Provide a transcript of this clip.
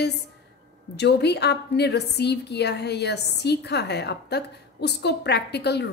जो भी आपने रिसीव किया है या सीखा है अब तक, उसको प्रैक्टिकल।